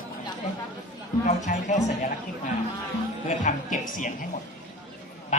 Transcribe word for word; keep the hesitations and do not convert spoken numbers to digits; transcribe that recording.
เราใช้แค่สัญลักษณ์ขึ้นมา เพื่อทำเก็บเสียงให้หมด